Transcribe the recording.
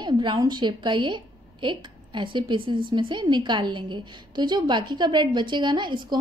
Round shape का ये एक ऐसे पीसेस इसमें से निकाल लेंगे। तो जो बाकी का ब्रेड बचेगा ना, इसको